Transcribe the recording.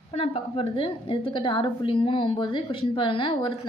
இப்போ நான் பார்க்க போகிறது எடுத்துக்காட்டு 6.39. கொஷின் பாருங்கள். ஒரு